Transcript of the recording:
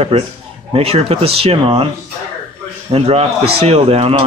Separate. Make sure and put the shim on, then drop the seal down.